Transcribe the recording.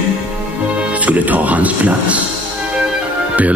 Skulle ta hans plats.